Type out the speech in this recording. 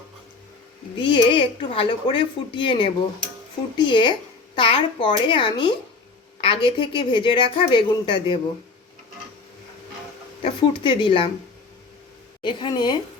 দিয়ে একটু ভালো করে ফুটিয়ে নেব। ফুটিয়ে তারপরে আমি আগে থেকে ভেজে রাখা বেগুনটা দেব। তা ফুটতে দিলাম। এখানে।